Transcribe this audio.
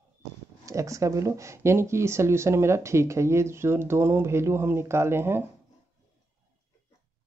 X का value, यानी कि सोल्यूशन मेरा ठीक है। ये जो दोनों वैल्यू हम निकाले हैं।